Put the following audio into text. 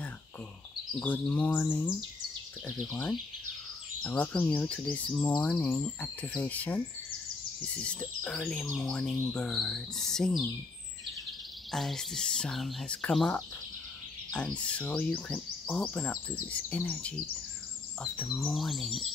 Good morning to everyone. I welcome you to this morning activation. This is the early morning bird singing as the sun has come up. And so you can open up to this energy of the morning.